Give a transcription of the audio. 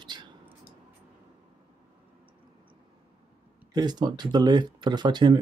That's not to the left, but if I turn it